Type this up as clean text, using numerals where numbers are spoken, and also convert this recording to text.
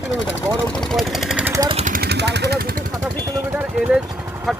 Kilometre, Baharampur 35 kilometre, Dalkhola 287 kilometre, NH।